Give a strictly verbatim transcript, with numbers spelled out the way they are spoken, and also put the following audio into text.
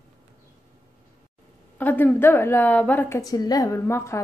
غادي نبداو على بركة الله بالمقادير.